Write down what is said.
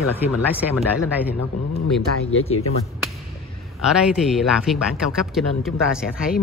Là khi mình lái xe mình để lên đây thì nó cũng mềm tay, dễ chịu cho mình. Ở đây thì là phiên bản cao cấp cho nên chúng ta sẽ thấy.